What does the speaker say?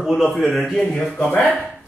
Whole of your energy and you have come at